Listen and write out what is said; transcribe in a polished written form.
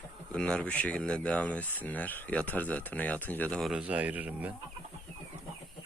Bunlar bu şekilde devam etsinler. Yatar zaten, o yatınca da horozu ayırırım ben.